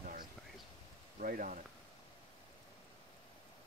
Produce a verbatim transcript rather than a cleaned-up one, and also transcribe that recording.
Right on it.